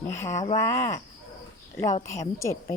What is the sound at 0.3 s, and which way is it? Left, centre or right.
Speech, centre.